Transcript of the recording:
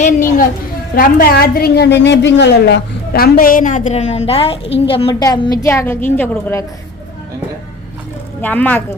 ஏன் நீங்கள் ரொம்ப ஆத்துறீங்கன்னு நினைப்பீங்களோ? ரொம்ப ஏன் ஆத்துறேன்டா, இங்கே முட்டை மிச்ச ஆக்களுக்கு இங்கே கொடுக்குறாக்கு. அம்மாவுக்கு.